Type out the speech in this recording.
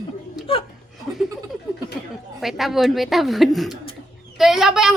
Wait tabon, wait tabon. Te, ilabay ang